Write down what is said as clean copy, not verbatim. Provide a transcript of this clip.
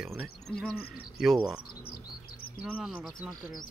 よね。要は。いろんなのが詰まってるやつ。